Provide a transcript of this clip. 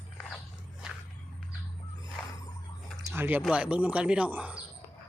เรียบร้อยเบิ่งนำกันพี่น้อง